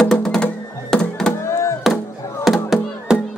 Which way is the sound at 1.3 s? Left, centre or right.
Left.